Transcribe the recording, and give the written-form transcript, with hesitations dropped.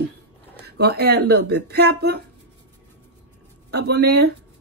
Gonna add a little bit of pepper up on there.